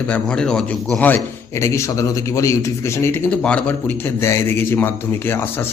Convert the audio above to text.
ব্যবহারের অযোগ্য হয়। এটা কি সাধারণত কি বলে? ইউট্রিফিকেশন। এটা কিন্তু বারবার পরীক্ষায় দেয় দেখেছি মাধ্যমিকে আসার।